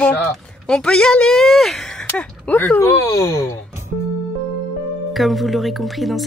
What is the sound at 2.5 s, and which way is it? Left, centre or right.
Speech, left.